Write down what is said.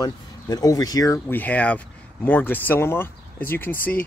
Then over here we have more Gracillima, as you can see.